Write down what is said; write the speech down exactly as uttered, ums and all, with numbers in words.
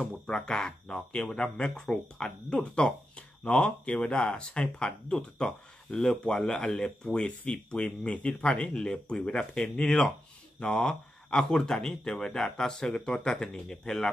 มุทรปราการเนาะเกวดาแมคโครพันดุตต่อเนาะเกวดาใช้พันดุตต่อเลปวเลอเลปุยสีปุยเมติพานี่เลปุยเวดาเพนนี่นี่หรอเนาะอาคุณตานี่เทวดาตาเสกตอตาตนีเนี่ยเพลา